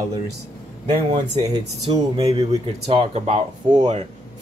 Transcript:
Then once it hits 2, maybe we could talk about 4.